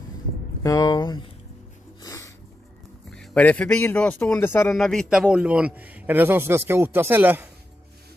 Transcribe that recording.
Ja. Vad är det för bil du har stående så den där vita Volvon? Är det någon som ska skrotas eller?